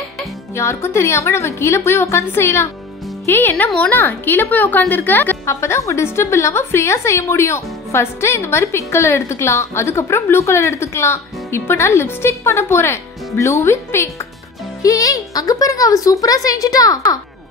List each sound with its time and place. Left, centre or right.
0.6 s a woman's voice: left
5.4 s a woman's voice: left
14.8 s speech: left